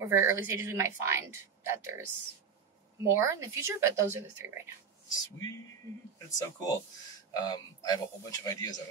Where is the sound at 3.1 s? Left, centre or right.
Centre.